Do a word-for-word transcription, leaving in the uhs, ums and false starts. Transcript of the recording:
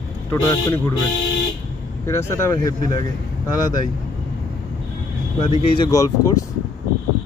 টোটো এক্ষুনি ঘুরবে। এই রাস্তাটা আমার হেভি লাগে, আলাদাই। বাদিকে এই যে গলফ কোর্স।